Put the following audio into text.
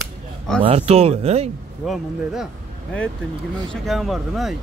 Mard bo'ling. Yo'q, bundayda. Men aytdim, 23 dan kam bordim, ha.